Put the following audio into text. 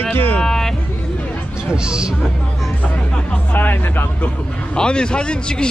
Thank you. 저씨. 살아있는 강도. 아니, 사진 찍기.